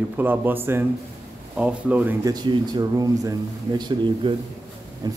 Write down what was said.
You pull our bus in, offload and get you into your rooms and make sure that you're good and